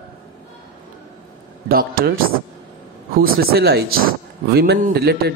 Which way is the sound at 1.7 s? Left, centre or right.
Right.